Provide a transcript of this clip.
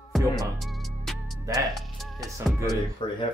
Fuel pump. That is some good, pretty hefty.